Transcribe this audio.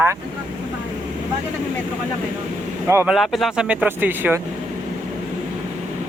Ang traffic sa bahay mo. Bagay nag-metro ka lang eh, no? Oh, malapit lang sa metro station.